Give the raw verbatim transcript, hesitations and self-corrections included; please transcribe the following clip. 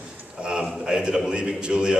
Um, I ended up leaving Juilliard.